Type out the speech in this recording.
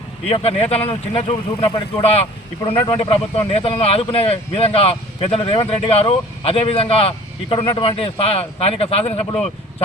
ఈ యొక్క నేతలను చిన్న చూపు చూపినప్పటికీ కూడా ఇప్పుడు ఉన్నటువంటి ప్రభుత్వం నేతలను ఆదుకునే విధంగా పెద్దలు రేవంత్ రెడ్డి గారు, అదేవిధంగా ఇక్కడ ఉన్నటువంటి స్థానిక శాసనసభ్యులు.